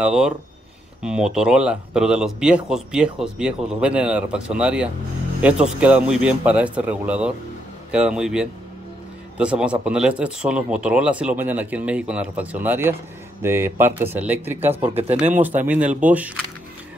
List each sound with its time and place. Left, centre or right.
0.0 s a man's voice: centre
14.7 s speech: right
15.3 s a man's voice: centre